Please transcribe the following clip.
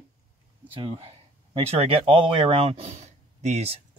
To make sure I get all the way around these